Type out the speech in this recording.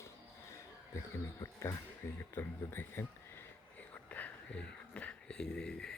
দেখেন এই ঘরটার মধ্যে দেখেন, এই ঘরটা, এই ঘরটা, এই।